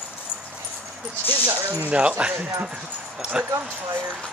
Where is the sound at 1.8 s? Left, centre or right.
Right.